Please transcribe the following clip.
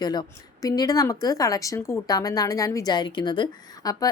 പിന്നീട് നമുക്ക് കളക്ഷൻ കൂട്ടാമെന്നാണ് ഞാൻ വിചാരിക്കുന്നത്. അപ്പോൾ.